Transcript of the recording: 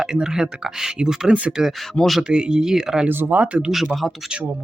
Енергетика, і ви, в принципі, можете її реалізувати дуже багато в чому.